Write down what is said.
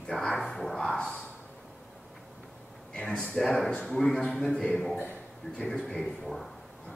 Died for us. And instead of excluding us from the table, your ticket's paid for.